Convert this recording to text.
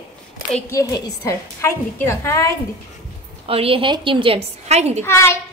एक ये है Esther, hi Hindi, Kiran, hi Hindi. और ये है Kim James, hi Hindi. Hi.